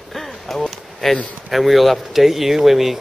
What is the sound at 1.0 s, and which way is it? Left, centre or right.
Speech, centre.